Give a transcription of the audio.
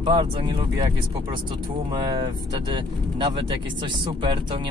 Bardzo nie lubię, jak jest po prostu tłum, wtedy nawet jak jest coś super, to nie